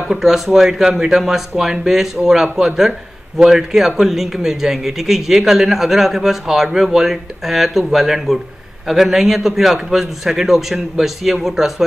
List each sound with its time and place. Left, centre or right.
0.1 s a man's voice: centre